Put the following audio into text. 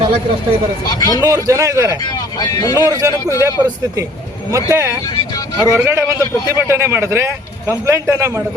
300 ಜನ ಇದ್ದಾರೆ. 300 ಜನಕ್ಕೂ ಇದೇ ಪರಿಸ್ಥಿತಿ. ಮತ್ತೆ ಅವ್ರು ಹೊರಗಡೆ ಬಂದು ಪ್ರತಿಭಟನೆ ಮಾಡಿದ್ರೆ, ಕಂಪ್ಲೇಂಟನ್ನು ಮಾಡಿದ್ರೆ.